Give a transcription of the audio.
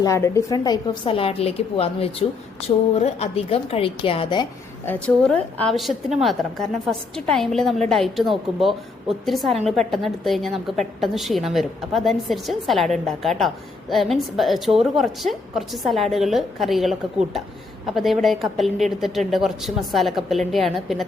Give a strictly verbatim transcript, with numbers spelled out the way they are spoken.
Salad, different type of സലാഡിലേക്ക് പോകാമെന്ന് വെച്ചു. ചോറ് അധികം കഴിക്കാതെ, ഏഹ് ചോറ് ആവശ്യത്തിന് മാത്രം. കാരണം ഫസ്റ്റ് ടൈമിൽ നമ്മൾ ഡയറ്റ് നോക്കുമ്പോൾ ഒത്തിരി സാധനങ്ങൾ പെട്ടെന്ന് എടുത്തു കഴിഞ്ഞാൽ നമുക്ക് പെട്ടെന്ന് ക്ഷീണം വരും. അപ്പോൾ അതനുസരിച്ച് സലാഡ് ഉണ്ടാക്കാം കേട്ടോ. മീൻസ് ചോറ് കുറച്ച് കുറച്ച് സലാഡുകൾ, കറികളൊക്കെ കൂട്ടാം. അപ്പോൾ അതേ ഇവിടെ കപ്പലണ്ടി എടുത്തിട്ടുണ്ട്, കുറച്ച് മസാല കപ്പലണ്ടിയാണ്. പിന്നെ.